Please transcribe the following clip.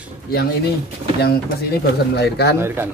Yang ini, yang plus ini barusan melahirkan. Melahirkan.